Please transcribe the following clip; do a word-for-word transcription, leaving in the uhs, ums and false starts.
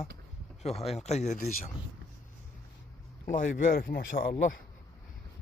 شوف هاي نقية déjà، الله يبارك ما شاء الله.